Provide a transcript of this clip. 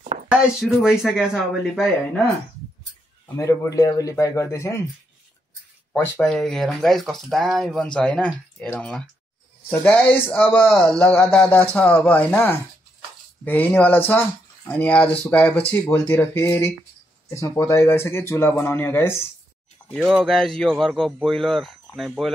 Guys सुरु भइसकेको छ अब लिपाई हैन। मेरो बुढीले अब लिपाई गर्दैछिन्। पछि पाइ हेरौँ गाइस कस्तो दामी बन्छ हैन, हेरौँ ल। सो गाइस अब आधा आधा छ अब हैन, भ्याइनेवाला छ। अनि आज सुकाएपछि भोलितिर फेरि यसमा पोताइ गरिसके चुल्हा बनाउने हो गाइस। यो गाइस यो घरको बोइलर नै बोइलर।